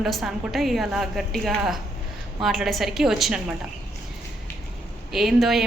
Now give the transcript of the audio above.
వస్తా అనుకుంటా ఇక అలా గట్టిగా మాట్లాడేసరికి వచ్చిననమాట. ఏందో.